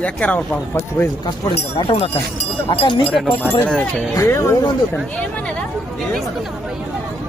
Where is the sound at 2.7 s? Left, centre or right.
Left.